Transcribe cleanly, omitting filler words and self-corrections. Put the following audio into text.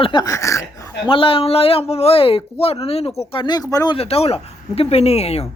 Malayang-layang pun, woi, kuat ni, kok kanai kapalo tak tahu lah. Mungkin penik nyo.